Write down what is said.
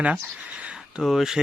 না। তো সেই।